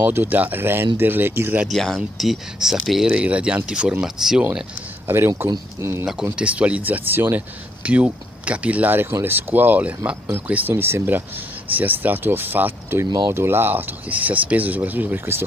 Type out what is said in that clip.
Modo da renderle irradianti sapere, irradianti formazione, avere una contestualizzazione più capillare con le scuole, ma questo mi sembra sia stato fatto in modo lato, che si sia speso soprattutto per questo.